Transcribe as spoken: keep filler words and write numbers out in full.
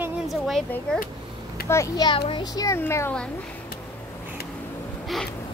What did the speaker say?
Canyons are way bigger. But yeah, we're here in Maryland.